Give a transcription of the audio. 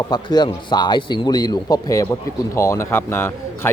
พระเครื่องสายสิงห์บุรีหลวงพ่อแพรวัดพิกุลทองนะครับนะใคร